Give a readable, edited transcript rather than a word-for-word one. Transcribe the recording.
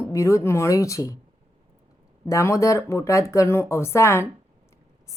બિરુદ મળ્યું છે. દામોદર બોટાદકરનું અવસાન.